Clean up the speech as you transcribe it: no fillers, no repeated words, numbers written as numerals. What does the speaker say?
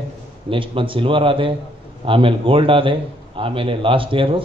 Next month silver ಆದೆ, ಆಮೇಲೆ gold ಆದೆ, ಆಮೇಲೆ ಲಾಸ್ಟ್ ಇಯರು.